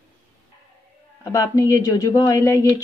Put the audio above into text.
अब आपने ये जोजोबा ऑयल है, ये